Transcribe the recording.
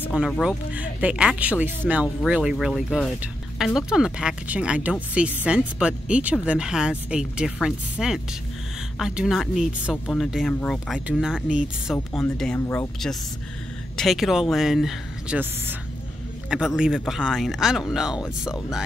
On a rope. They actually smell really, really good. I looked on the packaging. I don't see scents, but each of them has a different scent. I do not need soap on the damn rope. I do not need soap on the damn rope. Just take it all in, but leave it behind. I don't know. It's so nice.